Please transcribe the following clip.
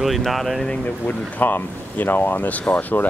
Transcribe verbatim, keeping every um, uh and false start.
Really not anything that wouldn't come, you know, on this car, short of